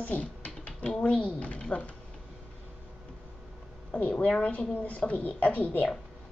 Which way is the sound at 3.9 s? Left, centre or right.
Left.